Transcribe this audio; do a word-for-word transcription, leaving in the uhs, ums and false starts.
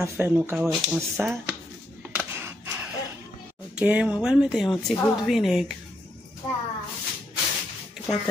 Fè nou ka wè konsa. Ok, mwen pral mete yon ti gout vinèg. Ki pa.